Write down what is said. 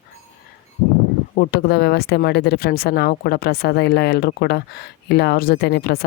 ಊಟದ ವ್ಯವಸ್ಥೆ ಮಾಡಿದ್ರಿ ಫ್ರೆಂಡ್ಸ. ನಾವು ಕೂಡ ಪ್ರಸಾದ ಇಲ್ಲ, ಎಲ್ಲರೂ ಕೂಡ ಇಲ್ಲ ಅವ್ರ ಜೊತೆನೇ ಪ್ರಸಾದ.